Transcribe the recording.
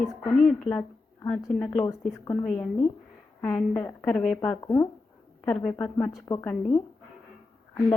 తీసుకొని ఇట్లా చిన్న క్లోజ్ తీసుకొని వేయండి. అండ్ కరివేపాకు మర్చిపోకండి. అందరు.